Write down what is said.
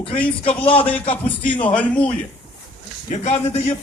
Українська влада, яка постійно гальмує, яка не дає.